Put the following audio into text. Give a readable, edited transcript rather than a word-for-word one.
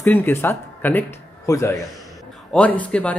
Screen के साथ connect हो जाएगा। और इसके बारे